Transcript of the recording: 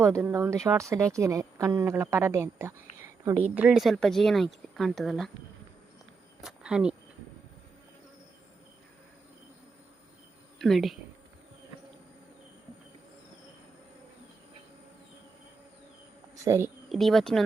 ಅದನ್ನು ಒಂದು ಶಾರ್ಟ್ಸಲ್ಲಿ ಹಾಕಿದ್ದೇನೆ, ಕಣ್ಣುಗಳ ಪರದೆ ಅಂತ. ನೋಡಿ, ಇದರಲ್ಲಿ ಸ್ವಲ್ಪ ಜೇನಾಗಿದೆ ಕಾಣ್ತದಲ್ಲ, ಹನಿ ನೋಡಿ. ಸರಿ, ಇದು ಇವತ್ತಿನ.